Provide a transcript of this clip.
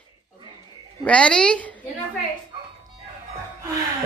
Ready? Dinner first.